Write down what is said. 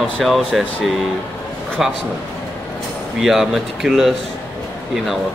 Ourselves as a craftsman. We are meticulous in our